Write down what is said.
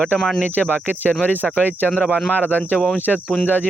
घटमांडणीचे भाकीत शनिवारी सकाळी चंद्रभान महाराजांचे वंशज पुंजाजी.